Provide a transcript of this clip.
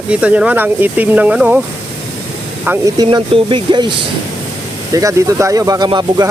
Kita nyo naman ang itim ng ano, ang itim ng tubig, guys. Teka, dito tayo, baka mabuga.